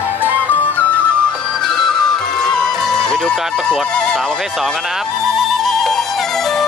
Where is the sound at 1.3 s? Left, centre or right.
Centre.